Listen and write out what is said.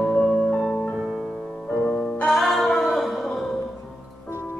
I wanna hold.